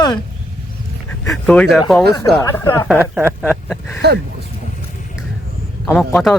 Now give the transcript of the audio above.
তো ওই দেখো অবস্থা। আমার কথা।